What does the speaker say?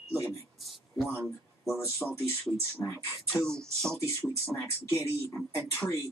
Look at me. One, we're a salty sweet snack. Two, salty sweet snacks get eaten. And three,